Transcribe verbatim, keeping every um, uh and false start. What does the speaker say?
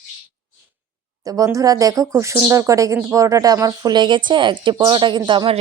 তো বন্ধুরা দেখো, খুব সুন্দর করে কিন্তু পরোটাটা আমার ফুলে গেছে। একটি পরোটা কিন্তু আমার।